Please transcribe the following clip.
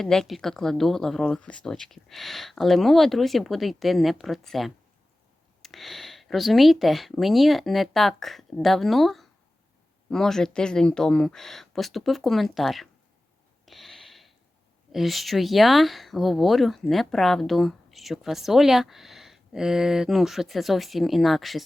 Декілька кладу лаврових листочків. Але мова, друзі, буде йти не про це. Розумієте, мені не так давно, може тиждень тому, поступив коментар, що я говорю неправду, що квасоля, ну, що це зовсім інакший.